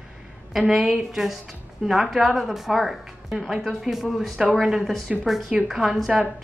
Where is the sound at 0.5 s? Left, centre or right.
Centre.